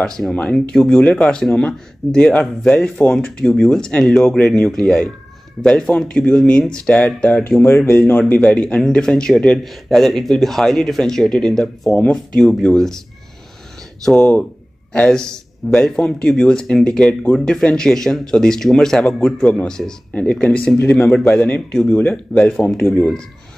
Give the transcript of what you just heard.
Carcinoma. In tubular carcinoma, there are well-formed tubules and low-grade nuclei. Well-formed tubule means that the tumor will not be very undifferentiated, rather it will be highly differentiated in the form of tubules. So as well-formed tubules indicate good differentiation, so these tumors have a good prognosis, and it can be simply remembered by the name tubular well-formed tubules.